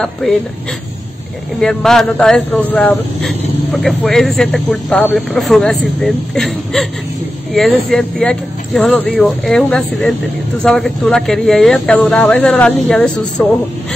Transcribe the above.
Pena. Y mi hermano está destrozado porque fue, él se siente culpable, pero fue un accidente. Y él se sentía que, yo lo digo, es un accidente. Tú sabes que tú la querías, ella te adoraba, esa era la niña de sus ojos.